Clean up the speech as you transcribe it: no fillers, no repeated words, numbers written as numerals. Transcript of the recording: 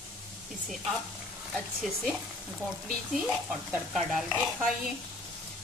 इसे आप अच्छे से घोंट लीजिए और तड़का डाल के खाइए।